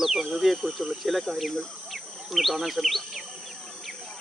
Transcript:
പ്രകൃതിയെക്കുറിച്ചുള്ള ചില കാര്യങ്ങൾ ഒന്ന് കാണാൻ ശ്രമിക്കാം.